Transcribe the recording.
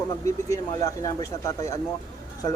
Magbibigay ng mga lucky numbers na tatayaan mo sa